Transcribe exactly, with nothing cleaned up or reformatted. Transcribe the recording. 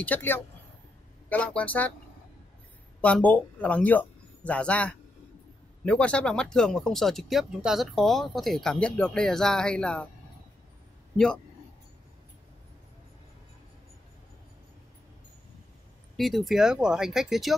Chất liệu các bạn quan sát toàn bộ là bằng nhựa giả da. Nếu quan sát bằng mắt thường mà không sờ trực tiếp, chúng ta rất khó có thể cảm nhận được đây là da hay là nhựa. Đi từ phía của hành khách phía trước.